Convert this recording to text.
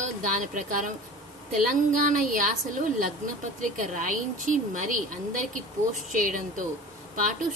దాని ప్రకారం తెలంగాణ యాసలో లగ్నపత్రిక రాయించి మరీ అందరికీ పోస్ట్ చేయడంతో పాటు.